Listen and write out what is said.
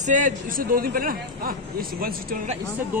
इससे 2 दिन पहले ना, हाँ, ये 161 इससे दो।